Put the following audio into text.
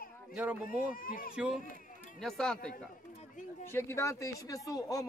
Neramumu, pykčiu, nesantaika. Šie gyventojai iš visų.